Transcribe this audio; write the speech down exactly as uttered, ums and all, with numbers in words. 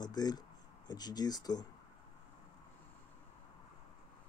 Модель эйч ди сто.